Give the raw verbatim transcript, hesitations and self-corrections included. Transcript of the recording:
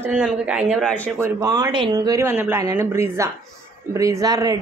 നമുക്ക് കഴിഞ്ഞ പ്രാവശ്യമൊക്കെ ഒരുപാട് എൻക്വയറി വന്ന പ്ലാന്റാണ് ബ്രിസ ബ്രിസ റെഡ്.